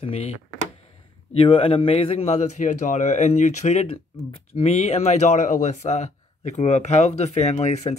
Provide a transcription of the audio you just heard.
To me. You were an amazing mother to your daughter, and you treated me and my daughter Alyssa like we were a part of the family since